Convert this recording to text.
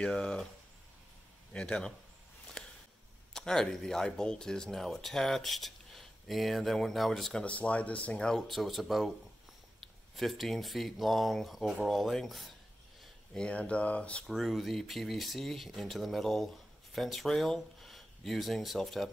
Antenna. Alrighty, the iBolt is now attached, and then now we're just going to slide this thing out so it's about 15 feet long overall length, and screw the PVC into the metal fence rail using self-tap